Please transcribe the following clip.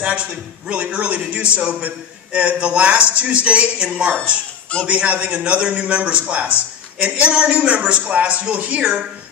Actually really early to do so, but the last Tuesday in March, we'll be having another new members class. And in our new members class, you'll hear